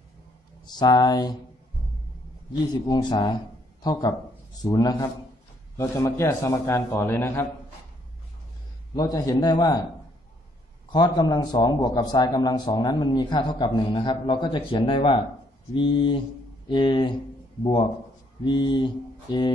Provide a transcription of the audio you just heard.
ไซน์20 องศาเท่ากับ 0 นะครับ เราจะมาแก้สมการต่อเลยนะครับ เราจะเห็นได้ว่า cos กำลังสองบวกกับไซน์กำลังสองนั้นมันมีค่าเท่ากับ 1 นะครับ เราก็จะเขียนได้ว่า VA บวก VA